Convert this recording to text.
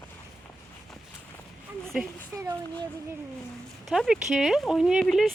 Anne, bilgisayar oynayabilir miyim? Tabii ki oynayabilirsin.